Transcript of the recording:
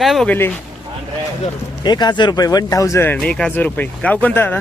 काय भाव गेले? 1000 रुपये, 1000, 1000 रुपये. गाव कोणता?